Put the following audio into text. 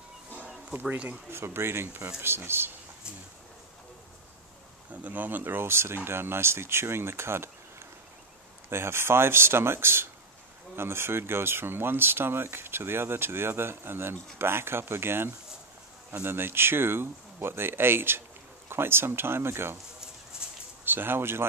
For breeding. For breeding purposes. Yeah. At the moment they're all sitting down nicely chewing the cud. They have 5 stomachs, and the food goes from one stomach to the other to the other, and then back up again, and then they chew what they ate quite some time ago. So how would you like